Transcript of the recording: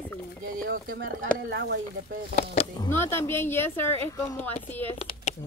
Yo digo que me regale el agua y le pegue con usted. No, también yes sir es como así es.